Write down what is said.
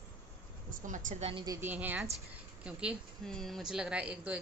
उसको मच्छरदानी दे दिए हैं आज, क्योंकि मुझे लग रहा है एक दो।